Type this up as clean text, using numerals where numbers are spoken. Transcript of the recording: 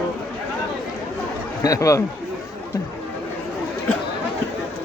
Merhaba.